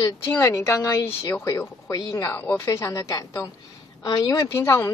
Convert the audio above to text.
听了你刚刚一些回应啊，我非常的感动。因为平常我们。